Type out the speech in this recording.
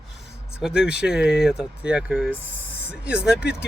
Сходив ще этот, як із напитків.